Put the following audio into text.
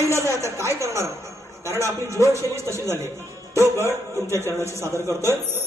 इलाज आहे, आता काय करणार, कारण आपली जीवनशैलीच तशी झाली. तो गण तुमच्या चरणाशी सादर करतोय.